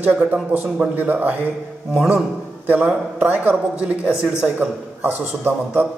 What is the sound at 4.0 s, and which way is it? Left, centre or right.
Speech, centre.